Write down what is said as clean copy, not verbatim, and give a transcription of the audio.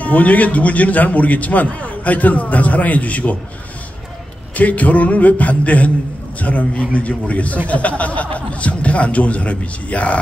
원영이 누군지는 잘 모르겠지만 하여튼 다 사랑해 주시고, 걔 결혼을 왜 반대한 사람이 있는지 모르겠어. 상태가 안 좋은 사람이지. 야.